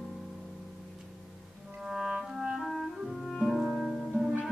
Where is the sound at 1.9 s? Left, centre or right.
Centre.